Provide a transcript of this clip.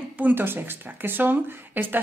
Puntos extra, que son estas.